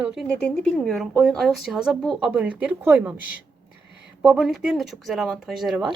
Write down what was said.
Oluyor. Nedenini bilmiyorum. Oyun iOS cihaza bu abonelikleri koymamış. Bu aboneliklerin de çok güzel avantajları var.